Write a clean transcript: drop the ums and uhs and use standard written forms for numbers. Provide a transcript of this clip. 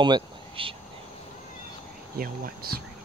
Moment. Yeah, wipe the screen.